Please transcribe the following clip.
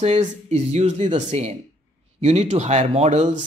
Is usually the same. You need to hire models,